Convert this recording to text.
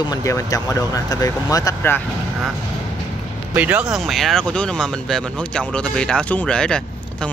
Mình về mình trồng vào được nè, tại vì cũng mới tách ra. Đó. Bị rớt thân mẹ ra đó cô chú, nhưng mà mình về mình vẫn trồng được tại vì đã xuống rễ rồi. Thân.